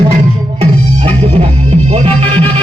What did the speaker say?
5 குடம்.